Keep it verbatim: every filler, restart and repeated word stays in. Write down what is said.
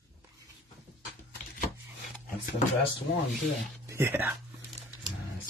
That's the best one, too. Yeah. Nice.